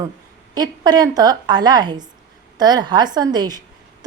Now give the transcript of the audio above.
इथपर्यंत आला आहेस, तर हा संदेश.